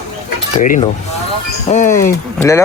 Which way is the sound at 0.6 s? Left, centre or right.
Left.